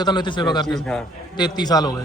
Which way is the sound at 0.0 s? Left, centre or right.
Centre.